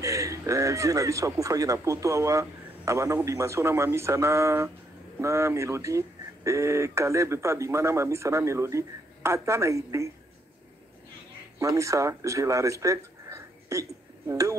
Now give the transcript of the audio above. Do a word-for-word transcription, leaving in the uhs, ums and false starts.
Eh, vieux na biso akufaki na poto awa, abanda kobima so na Mamisa na na Mélodie. Eh, Caleb mpe abima na Mamisa na Mélodie. Ata na idée, Mamisa, je la respecte. I- deux.